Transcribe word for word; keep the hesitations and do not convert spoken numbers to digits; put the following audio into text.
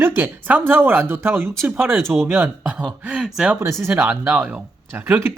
이렇게 삼, 사월 안 좋다가 육, 칠, 팔월에 좋으면 어, 생각보다 시세는 안 나와요. 자, 그렇기